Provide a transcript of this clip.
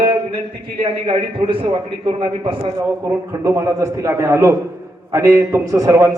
विनंती केली आणि गाडी थोडस वाकडी करून आम्ही पाच सहा गावं करून खंडू महाराज असतील आम्ही आलो आणि तुमचं सर्वांचं.